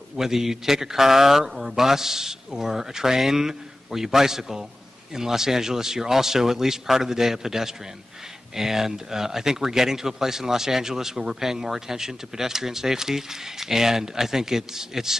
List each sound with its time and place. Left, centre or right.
0.1 s speech: centre